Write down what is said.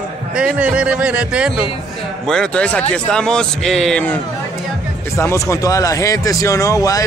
Bueno, entonces aquí estamos, estamos con toda la gente, ¿sí o no?